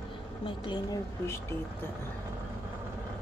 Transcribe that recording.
May cleaner fish dito.